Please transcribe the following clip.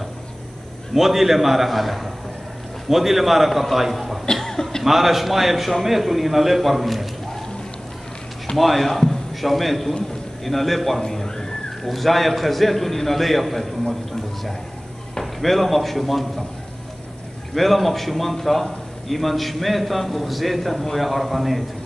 ܡܘܕܝ ܝܠܗ ܒܐܡܪܐ ܐܠܗܐ؟ ܡܘܕܝ ܝܠܗ ܒܐܡܪܐ ܩܐ ܛܝܦܐ؟ ܒܐܡܪܐ ܫܡܥܐ ܒܫܡܥܝܬܘܢ ܐܝܢܐ ܠܐ ܦܪܡܝܬܘܢ. ܫܡܥܐ ܒܫܡܥܝܬܘܢ ܐܝܢܐ ܠܐ ܦܪܡܝܬܘܢ. ܘܚܙܝܐ ܒܚܙܝܬܘܢ ܐܝܢܐ ܠܐ ܝܕܥܝܬܘܢ ܡܘܕܝ ܝܬܘܢ ܒܚܙܝܐ. ܟܡܐ ܝܠܗ ܡܦܫܡܢܬܐ. ܟܡܐ ܝܠܗ ܡܦܫܡܢܬܐ ܐܝܡܢ ܫܡܥܬܢ ܘܚܙܝܬܢ ܗܘܝܐ ܐܪܥܢܝܬܐ.